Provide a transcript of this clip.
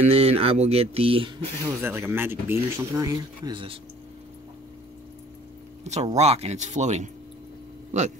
And then I will get the, what the hell is that, like a magic bean or something right here? What is this? It's a rock and it's floating. Look.